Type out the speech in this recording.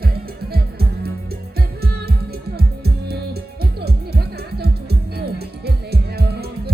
ได้พาหญิงมาคุม คนตรงนี่พ่อตาเจ้าชู้เห็นแล้วน้อง